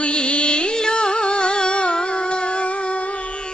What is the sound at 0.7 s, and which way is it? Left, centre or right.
Music, left.